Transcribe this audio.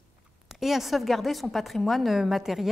et à sauvegarder son patrimoine matériel.